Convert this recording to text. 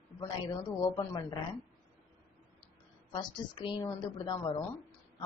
இப்போ நான் இதை வந்து ஓப்பன் பண்ணுறேன். ஃபஸ்ட்டு ஸ்க்ரீன் வந்து இப்படி தான் வரும்.